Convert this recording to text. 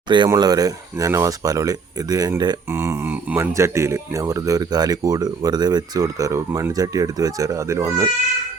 പ്രിയമുള്ളവരെ, ഞാൻ നവാസ് പാലോളി. ഇത് എന്റെ മൺചട്ടിയിൽ ഞാൻ വെറുതെ ഒരു കാലിക്കൂട് വെറുതെ വെച്ച് കൊടുത്താൽ, മൺചട്ടി എടുത്ത് വെച്ചാൽ അതിൽ വന്ന്